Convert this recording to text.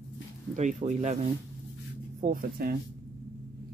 3 for 11. 4 for 10.